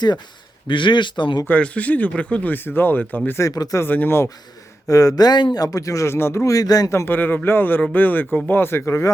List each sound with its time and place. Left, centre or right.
0.7 s speech: left
1.5 s speech: centre
3.4 s speech: left
3.8 s speech: left
4.9 s speech: left
5.5 s speech: left
6.9 s speech: left